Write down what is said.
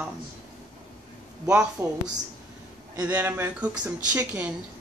waffles, and then I'm going to cook some chicken.